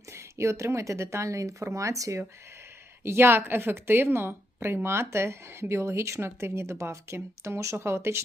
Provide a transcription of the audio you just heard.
І отримуйте детальну інформацію, як ефективно приймати біологічно активні добавки, тому що хаотичне